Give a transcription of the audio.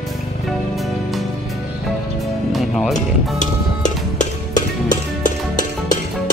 Hỏi vậy.